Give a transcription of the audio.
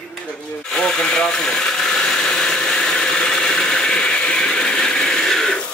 वो कंट्रास्ट में।